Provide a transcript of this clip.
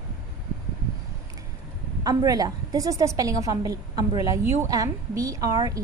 Umbrella. This is the spelling of umbrella. U-M-B-R-E-L-L-A.